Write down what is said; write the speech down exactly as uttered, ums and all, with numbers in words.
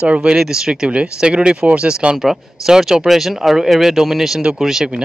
আৰু valley district বোলে security forces খান পৰা চাৰ্চ অপাৰেশ্যন আৰু এৰিয়া ডমিনেশ্যনটো কৰিছে কিনে।